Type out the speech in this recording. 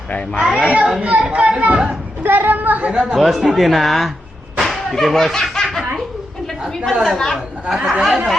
काय मारला? गरम. बस तिथे ना, तिथे बस.